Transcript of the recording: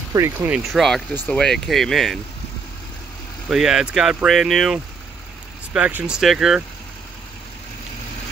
Pretty clean truck, just the way it came in. But yeah, it's got brand new inspection sticker.